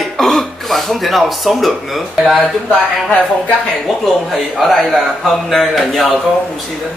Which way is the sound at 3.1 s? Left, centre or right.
Left.